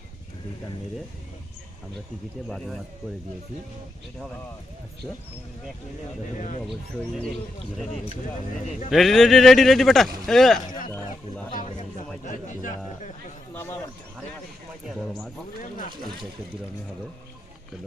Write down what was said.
দুইটা মেরে আমরা টিকিটে বাজিমাত করে দিয়েছি আজকে। দর্শক বন্ধু, অবশ্যই ভিডিওটা দেখুন, ভালো লাগবে। Ready ready ready ready বেটা। মাছটা তোলা আপনাদের আমি দেখাচ্ছি। তোলা বড় মাছ, কিন্তু একটু বিরমই হবে। তো।